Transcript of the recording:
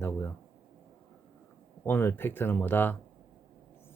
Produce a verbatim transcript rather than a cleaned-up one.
다고요. 오늘 팩트는 뭐다?